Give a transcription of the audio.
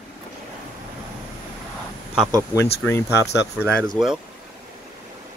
Pop-up windscreen pops up for that as well.